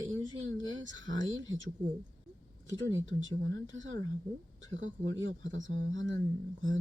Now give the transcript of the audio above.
인수인계 4일 해주고 기존에 있던 직원은 퇴사를 하고 제가 그걸 이어받아서 하는.